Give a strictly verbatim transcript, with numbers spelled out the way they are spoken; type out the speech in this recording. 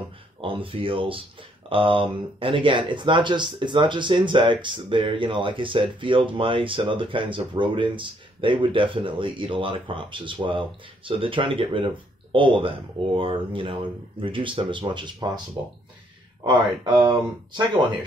On the fields. Um, and again, it's not just it's not just insects. They're, you know, like I said, field mice and other kinds of rodents. They would definitely eat a lot of crops as well. So they're trying to get rid of all of them, or, you know, reduce them as much as possible. All right, um, second one here.